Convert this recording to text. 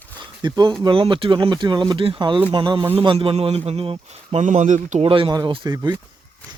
ഇപ്പം വെള്ളം പറ്റി വെള്ളം പറ്റി വെള്ളം പറ്റി ആളുകൾ മണ്ണ് മാന്തി മണ്ണ് മാന്തി മണ്ണ് മണ്ണ് മാന്തി അത് തോടായി മാറിയ അവസ്ഥയായി പോയി.